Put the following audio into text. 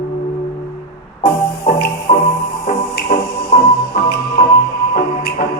(no speech)